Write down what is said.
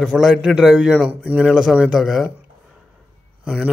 കെയർഫുള്ളായിട്ട് drive ചെയ്യണം ഇങ്ങനെയുള്ള സമയത്തൊക്കെ. അങ്ങനെ.